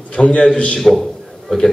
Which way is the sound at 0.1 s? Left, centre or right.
Left.